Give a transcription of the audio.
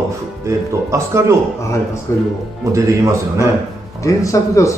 飛鳥涼。はい、飛鳥涼も出てきますよね。はい、原作では。